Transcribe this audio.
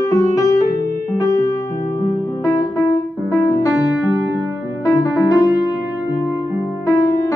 (no speech)